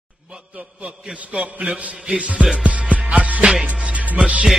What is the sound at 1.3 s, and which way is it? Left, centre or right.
Music, right.